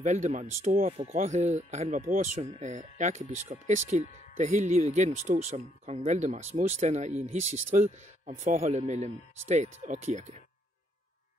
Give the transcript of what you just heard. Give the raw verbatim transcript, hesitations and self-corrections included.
Valdemar den Store på Gråhede, og han var brorsøn af ærkebiskop Eskild, der hele livet igennem stod som kong Valdemars modstander i en hidsig strid om forholdet mellem stat og kirke.